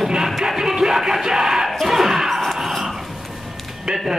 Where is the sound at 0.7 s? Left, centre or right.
Centre.